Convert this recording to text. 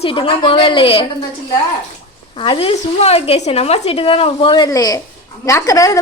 வீட்டுக்குலாம் போவே இல்லையே. அது சும்மா வெக்கேஷன். அம்மா வீட்டுக்கு தான் நம்ம போவே இல்லையே. யாக்கரை.